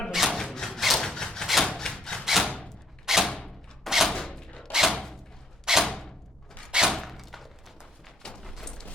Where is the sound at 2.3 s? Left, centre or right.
Centre.